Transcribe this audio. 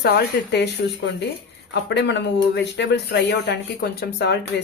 Salt taste చూసుకోండి. అప్పుడే మనము వెజిటేబుల్స్ ఫ్రై అవటానికి కొంచెం సాల్ట్.